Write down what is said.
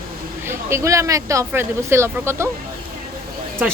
এগুলো আমরা একটা অফার দেবো, সেল অফার কত?